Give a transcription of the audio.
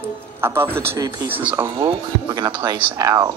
Above the two pieces of wool, we're going to place our